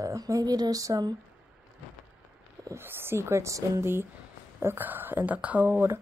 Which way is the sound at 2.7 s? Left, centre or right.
Right.